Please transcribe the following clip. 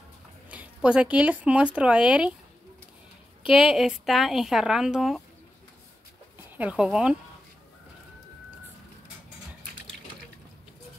Pues aquí les muestro a Eri que está enjarrando el jogón.